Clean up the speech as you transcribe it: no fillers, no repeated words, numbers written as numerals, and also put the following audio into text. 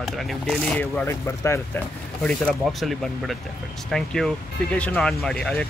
ಮಾತ್ರ ನೀವು daily product ಬರ್ತಾ ಇರುತ್ತೆ ನೋಡಿ, ಈ ಥರ ಬಾಕ್ಸಲ್ಲಿ ಬಂದುಬಿಡುತ್ತೆ friends. Thank you. Notification on ಮಾಡಿ ಅದೇ.